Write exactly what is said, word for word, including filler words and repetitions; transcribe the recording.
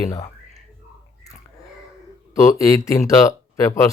না। তো এই তিনটা পেপার।